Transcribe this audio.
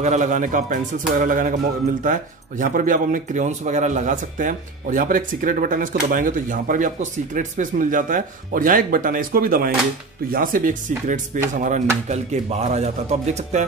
वगैरह लगाने का, पेंसिल्स वगैरह लगाने का मिलता है। और यहाँ पर भी आप अपने क्रेयॉन्स वगैरह लगा सकते हैं। और यहाँ पर एक सीक्रेट बटन है, इसको दबाएंगे तो यहाँ पर भी आपको सीक्रेट स्पेस मिल जाता है। और यहाँ एक बटन है, इसको भी दबाएंगे तो यहाँ से भी एक सीक्रेट स्पेस हमारा निकल के बाहर आ जाता है। तो आप देख सकते हैं।